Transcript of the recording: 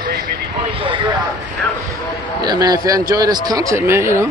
Yeah, man, if you enjoy this content, man, you know,